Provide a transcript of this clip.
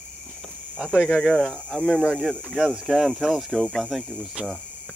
I think I remember I got a sky and telescope. I think it was.